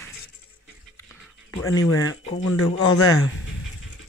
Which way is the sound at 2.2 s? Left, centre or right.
Left.